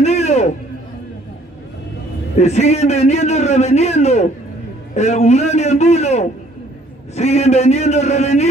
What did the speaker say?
Vendido. Y siguen vendiendo y revendiendo el uranio en Puno. Siguen vendiendo y revendiendo.